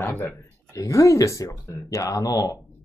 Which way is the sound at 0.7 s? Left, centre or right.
Left.